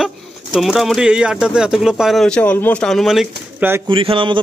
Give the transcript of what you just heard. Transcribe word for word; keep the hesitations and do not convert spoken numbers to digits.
তো মোটামুটি এই আড্ডাতে এতগুলো পায়রা রয়েছে, অলমোস্ট আনুমানিক প্রায় কুড়িখানার মতো।